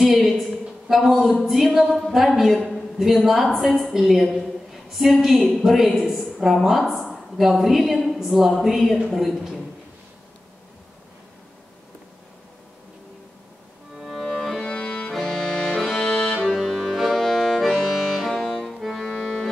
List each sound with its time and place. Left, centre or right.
0.0 s a sound: centre
1.4 s a woman's voice: centre
13.9 s music: centre
14.7 s accordion: left
15.1 s accordion: centre
16.4 s music: centre